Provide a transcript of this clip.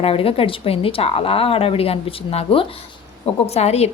హడావిడిగా గడిచిపోయింది. చాలా హడావిడిగా అనిపించింది నాకు. ఒక్కొక్కసారి.